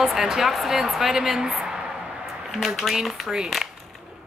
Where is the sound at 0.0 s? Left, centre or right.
Centre.